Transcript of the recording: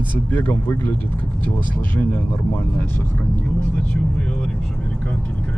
Бегом выглядит, как телосложение нормальное сохранилось. Ну вот о чем мы говорим, что американки не.